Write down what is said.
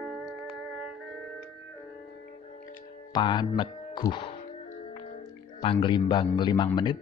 Paneguh. Panglimbang 5 menit.